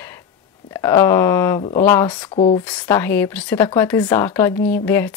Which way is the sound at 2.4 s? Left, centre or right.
Left.